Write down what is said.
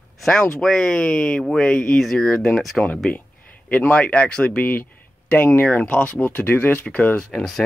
Sounds way, way easier than it's going to be. It might actually be dang near impossible to do this because, in a sense,